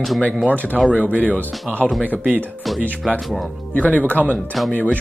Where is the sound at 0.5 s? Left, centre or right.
Left.